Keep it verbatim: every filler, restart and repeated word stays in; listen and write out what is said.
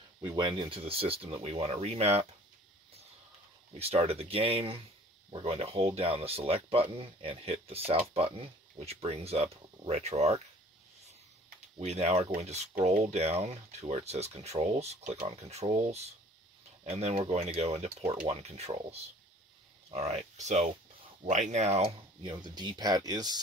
We went into the system that we want to remap. We started the game. We're going to hold down the select button and hit the south button, which brings up RetroArch. We now are going to scroll down to where it says controls, click on controls, and then we're going to go into port one controls. All right, so right now, you know, the D-pad is